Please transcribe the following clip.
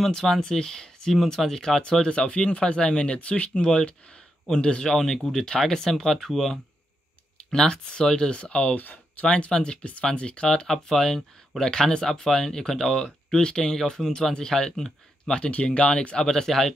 25, 27 Grad sollte es auf jeden Fall sein, wenn ihr züchten wollt. Und das ist auch eine gute Tagestemperatur. Nachts sollte es auf 22 bis 20 Grad abfallen oder kann es abfallen. Ihr könnt auch durchgängig auf 25 halten. Das macht den Tieren gar nichts, aber dass ihr halt